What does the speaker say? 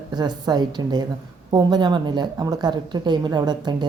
രസമായിട്ടുണ്ടായിരുന്നു. പോകുമ്പോൾ ഞാൻ പറഞ്ഞില്ലേ, നമ്മൾ കറക്റ്റ് ടൈമിൽ അവിടെ എത്തേണ്ടേ.